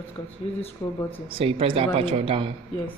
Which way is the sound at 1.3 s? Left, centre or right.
Right.